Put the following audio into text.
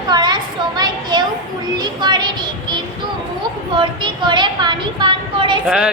করার সময় কেউ কুল্লি করেনি, কিন্তু মুখ ভর্তি করে পানি পান করেছে।